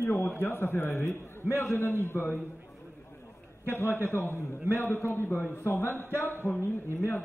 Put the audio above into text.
Euros de gain, ça fait rêver. Mère de Nanny Boy, 94 000. Mère de Candy Boy, 124 000. Et mère